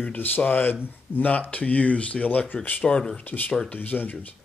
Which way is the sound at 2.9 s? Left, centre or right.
Centre.